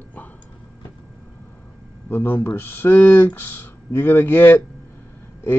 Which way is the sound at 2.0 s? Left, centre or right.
Left.